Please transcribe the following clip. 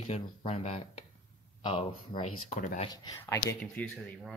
Good running back. Oh, right, he's a quarterback. I get confused because he runs.